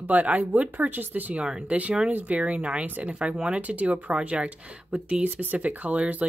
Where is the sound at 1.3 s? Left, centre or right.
Right.